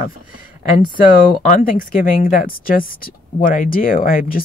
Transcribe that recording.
And so on Thanksgiving, that's just what I do.